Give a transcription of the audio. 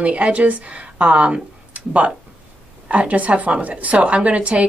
The edges, but I just have fun with it. So I'm going to take